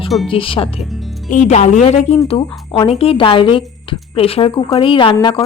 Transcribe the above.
সবজির সাথে। এই ডালিয়াটা কিন্তু অনেকেই ডাইরেক্ট প্রেশার কুকারেই রান্না করে।